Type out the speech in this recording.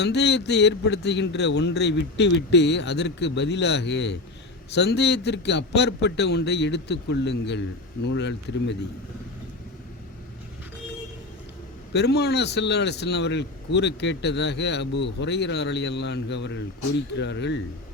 சந்தேகத்தை ஏற்படுத்துகின்ற ஒன்றை விட்டுவிட்டு அதற்கு பதிலாக சந்தேகத்திற்கு அப்பாற்பட்ட ஒன்றை எடுத்துக்கொள்ளுங்கள். நூலால் திருமதி. பெருமானார் ஸல்லல்லாஹு அலைஹி வஸல்லம் அவர்கள் கூற கேட்டதாக அபு ஹுரைரா ரலியல்லாஹு அன்ஹு அவர்கள் கூறுகிறார்கள்.